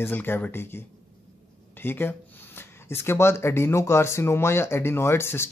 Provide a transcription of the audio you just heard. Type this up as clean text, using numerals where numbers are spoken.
Nasal cavity की, ठीक है। इसके बाद एडिनोकार्सिनोमा या एडिनॉइड।